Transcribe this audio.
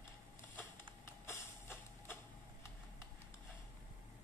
(no speech)